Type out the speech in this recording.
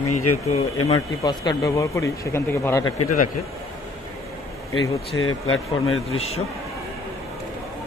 আমি যেহেতু MRT pass card ব্যবহার করি, সেখান থেকে ভাড়াটা কেটে রাখে। এই হচ্ছে প্ল্যাটফর্মের দৃশ্য।